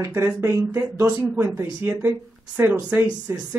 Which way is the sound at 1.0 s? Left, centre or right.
Right.